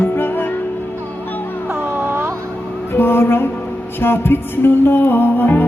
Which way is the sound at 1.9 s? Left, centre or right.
Right.